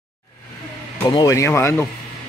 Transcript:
¿Cómo venías bajando?